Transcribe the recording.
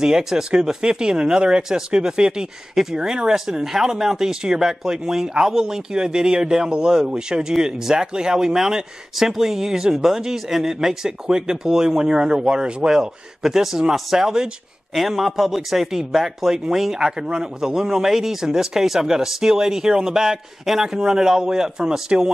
The XS Scuba 50 and another XS Scuba 50. If you're interested in how to mount these to your backplate and wing, I will link you a video down below. We showed you exactly how we mount it, simply using bungees, and it makes it quick deploy when you're underwater as well. But this is my salvage and my public safety backplate and wing. I can run it with aluminum 80s. In this case, I've got a steel 80 here on the back, and I can run it all the way up from a steel